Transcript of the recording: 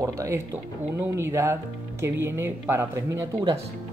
Esto, una unidad que viene para tres miniaturas.